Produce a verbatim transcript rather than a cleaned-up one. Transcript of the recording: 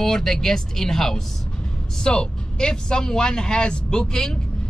For the guest in house. So if someone has booking.